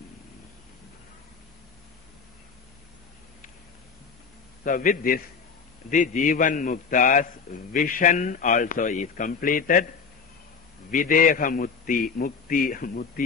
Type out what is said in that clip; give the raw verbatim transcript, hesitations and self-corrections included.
So with this, the Jivan Mukta's vision also is completed. Videha Mukti, Mukti, Mukti.